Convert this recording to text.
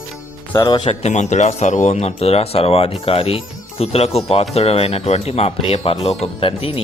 సర్వశక్తిమంతుడా, సర్వోన్నతుడా, సర్వాధికారి, స్తుతులకు పాత్రుడమైనటువంటి మా ప్రియ పరలోకపు తండ్రి, నీ